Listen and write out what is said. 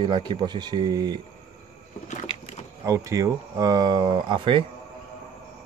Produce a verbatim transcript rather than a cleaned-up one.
Lagi posisi audio eh, A V.